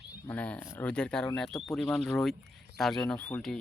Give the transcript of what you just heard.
মানে রোদের কারণে এত পরিমাণ রোদ, তার জন্য ফুলটি।